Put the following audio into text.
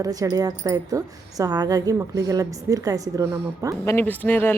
ಚಳಿ ಆಗ್ತಾಯಿತ್ತು. ಸೊ ಹಾಗಾಗಿ ಮಕ್ಕಳಿಗೆಲ್ಲ ಬಿಸಿನೀರು ಕಾಯಿಸಿದ್ರು ನಮ್ಮಪ್ಪ. ಬನ್ನಿ, ಬಿಸಿನೀರಲ್ಲಿ.